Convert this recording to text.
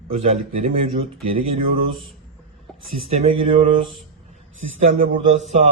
Özellikleri mevcut. Geri geliyoruz. Sisteme giriyoruz. Sistemde burada sağ